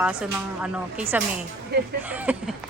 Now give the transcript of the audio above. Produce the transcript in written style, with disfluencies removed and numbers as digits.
Baso ng ano, kisame.